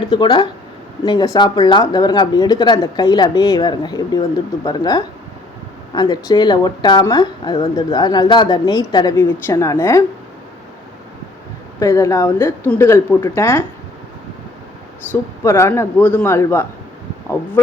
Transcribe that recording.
எடுத்து கூட நீங்கள் சாப்பிட்லாம். இந்த பாருங்க, அப்படி எடுக்கிற அந்த கையில் அப்படியே பாருங்க எப்படி வந்துடுது பாருங்கள். அந்த ட்ரேயில் ஒட்டாமல் அது வந்துடுது. அதனால தான் அதை நெய் தடவி வச்சேன் நான். இப்போ இதை நான் வந்து துண்டுகள் போட்டுட்டேன். சூப்பரான கோதுமை அல்வா அவ்வளோ.